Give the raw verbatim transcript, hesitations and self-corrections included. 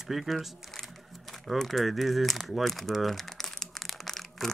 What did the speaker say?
Speakers. Okay, this is like the